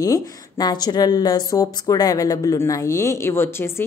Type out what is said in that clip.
Natural soaps కూడా available ఉన్నాయి. ఇవి వచ్చేసి.